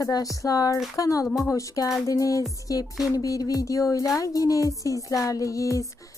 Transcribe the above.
Arkadaşlar, kanalıma hoş geldiniz. Yepyeni bir videoyla yine sizlerleyiz.